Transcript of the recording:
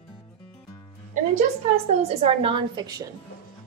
And then just past those is our nonfiction.